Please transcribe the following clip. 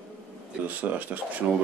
Zase až tak zkušenou.